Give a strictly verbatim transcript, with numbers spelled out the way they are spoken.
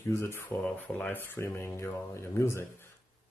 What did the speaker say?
Use it for, for live streaming your, your music.